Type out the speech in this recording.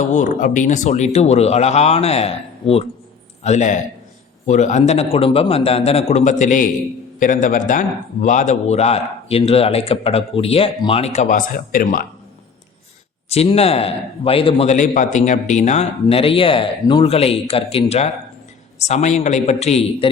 ஊர் அப்படின்னு சொல்லிட்டு ஒரு அழகான ஊர். அதில் ஒரு அந்தன குடும்பம். அந்த அந்தன குடும்பத்திலே பிறந்தவர் தான் வாதவூரார் என்று அழைக்கப்படக்கூடிய மாணிக்கவாசக பெருமான். சின்ன வயது முதலே பார்த்தீங்க அப்படின்னா நிறைய நூல்களை கற்கின்றார். சமயங்களை பற்றி